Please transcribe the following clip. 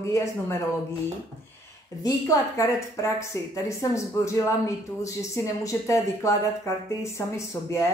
S numerologií. Výklad karet v praxi. Tady jsem zbořila mýtus, že si nemůžete vykládat karty sami sobě.